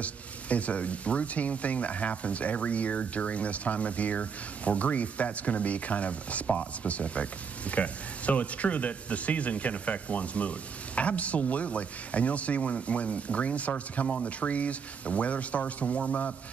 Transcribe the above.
It's a routine thing that happens every year during this time of year. For grief, that's going to be kind of spot specific. Okay. So it's true that the season can affect one's mood. Absolutely. And you'll see when green starts to come on the trees, the weather starts to warm up.